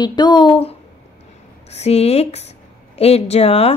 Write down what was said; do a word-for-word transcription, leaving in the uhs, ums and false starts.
Two, six eight जा।